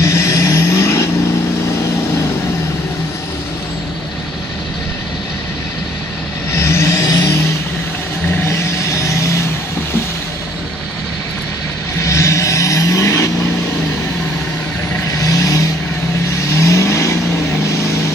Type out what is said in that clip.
(no speech)